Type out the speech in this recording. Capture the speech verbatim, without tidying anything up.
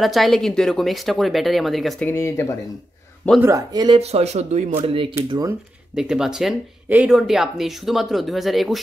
চাইলে কিন্তু এরকম এক্সট্রা করে ব্যাটারি আমাদের কাছ থেকে নিয়ে নিতে পারেন। বন্ধুরা, এল এফ ছয়শো দুই মডেলের একটি ড্রোন দেখতে পাচ্ছেন। এই ড্রোনটি আপনি শুধুমাত্র দুই হাজার একুশ।